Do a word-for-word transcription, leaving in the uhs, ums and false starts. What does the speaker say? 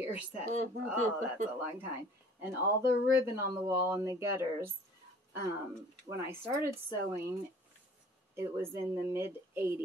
Years. That's, oh, that's a long time. And all the ribbon on the wall and the gutters. Um, when I started sewing, it was in the mid eighties.